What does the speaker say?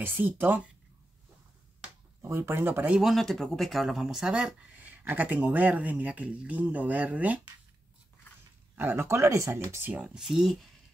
Besito. Lo voy a ir poniendo por ahí. Vos no te preocupes que ahora los vamos a ver. Acá tengo verde, mirá qué lindo verde. A ver, los colores a elección, ¿sí?